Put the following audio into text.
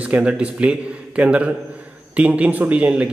इसके अंदर डिस्प्ले के अंदर 300-300 डिजाइन लगी।